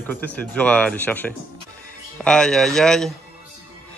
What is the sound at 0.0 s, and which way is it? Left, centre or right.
A man's voice, centre.